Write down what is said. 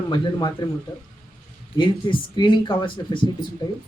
మహిళలు మాత్రమే ఉంటారు. ఏదైతే స్క్రీనింగ్ కావాల్సిన ఫెసిలిటీస్ ఉంటాయో.